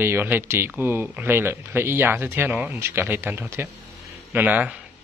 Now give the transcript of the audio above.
Yuav hle ris kuj hle lawm, hle ib yav xwb thiab no, tsis kam hle tag nrho thiab no na.